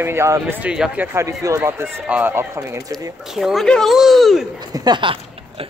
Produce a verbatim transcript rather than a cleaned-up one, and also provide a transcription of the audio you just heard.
I mean, uh, Mister Yuck Yuck, how do you feel about this uh, upcoming interview? Kill We're gonna lose!